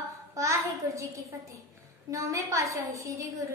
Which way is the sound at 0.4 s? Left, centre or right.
Right.